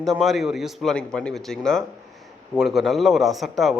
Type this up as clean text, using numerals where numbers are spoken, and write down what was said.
இந்த மாதிரி ஒரு யூஸ்ஃபுல்லாக நீங்கள் பண்ணி வச்சிங்கன்னா உங்களுக்கு ஒரு நல்ல ஒரு அசட்டாக.